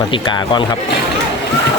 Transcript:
กติกาก่อนครับ